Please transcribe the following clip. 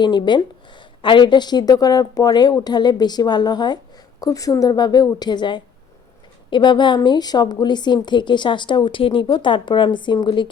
নেবেন। আর এটা সিদ্ধ করার পরে উঠালে বেশি ভালো হয়, খুব সুন্দরভাবে উঠে যায়। এভাবে আমি সবগুলি সিম থেকে শাঁসটা উঠিয়ে নিব। তারপর আমি সিমগুলি